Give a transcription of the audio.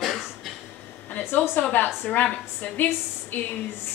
And it's also about ceramics. So this is